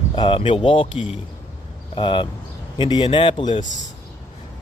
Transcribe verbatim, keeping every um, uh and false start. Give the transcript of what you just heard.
uh, Milwaukee, uh, Indianapolis.